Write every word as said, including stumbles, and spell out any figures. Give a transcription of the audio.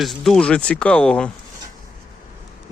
Дуже цікавого.